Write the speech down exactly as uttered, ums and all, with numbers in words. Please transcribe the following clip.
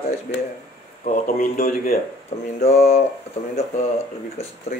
Ke S B M. Ke Otomindo juga ya? Otomindo, Otomindo ke lebih ke street.